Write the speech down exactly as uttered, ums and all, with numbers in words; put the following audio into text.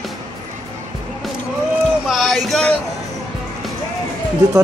Oh my God. ഇത്.